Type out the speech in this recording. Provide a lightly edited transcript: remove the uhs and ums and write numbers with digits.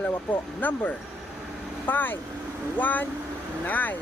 Po, number 5, 1, 9.